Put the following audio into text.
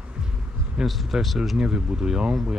Więc tutaj sobie już nie wybudują, bo